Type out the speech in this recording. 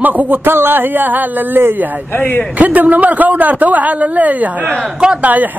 Ma kugu tallaahiyahaa la leeyahay. Kadibna marka u dhaarta waxaa la leeyahay qodhaayo.